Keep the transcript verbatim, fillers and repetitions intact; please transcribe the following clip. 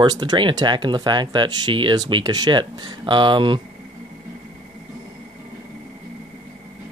The drain attack and the fact that she is weak as shit. Um...